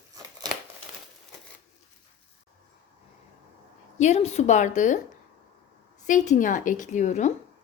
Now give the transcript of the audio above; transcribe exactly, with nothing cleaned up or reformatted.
Yarım su bardağı zeytinyağı ekliyorum.